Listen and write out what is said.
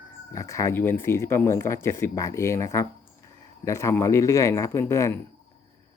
ราคา UNC ที่ประเมินก็ 70 บาทเองนะครับ และทำมาเรื่อยๆนะเพื่อนๆ